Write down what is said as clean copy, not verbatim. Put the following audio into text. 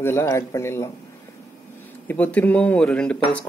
இதில் ஆட் பண்ணிடலாம். இப்போ திரும்பவும் ஒரு 2 பல்ஸ்.